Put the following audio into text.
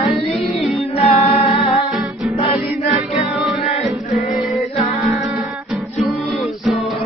Linda, más linda que una estrella. Sus